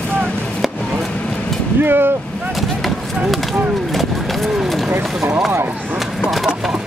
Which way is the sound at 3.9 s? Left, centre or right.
Centre.